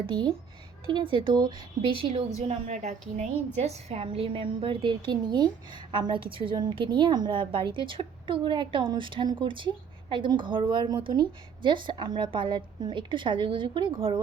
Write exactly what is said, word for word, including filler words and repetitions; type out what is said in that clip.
দিয়ে, ঠিক আছে? তো বেশি লোকজন আমরা ডাকি নাই, জাস্ট ফ্যামিলি মেম্বারদেরকে নিয়েই আমরা কিছুজনকে নিয়ে আমরা বাড়িতে ছোট্ট করে একটা অনুষ্ঠান করছি, একদম ঘরোয়ার মতনই। জাস্ট আমরা পার্লার একটু সাজুগুজু করে ঘরোয়া।